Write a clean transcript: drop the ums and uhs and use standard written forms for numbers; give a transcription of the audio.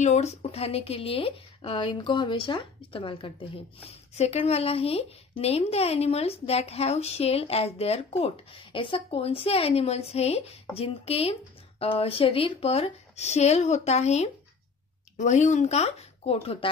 Loads उठाने के लिए इनको हमेशा इस्तेमाल करते हैं। सेकंड वाला है name the animals that have shell as their coat. ऐसा कौन से एनिमल्स हैं जिनके शरीर पर शेल होता है, वही उनका कोट होता है।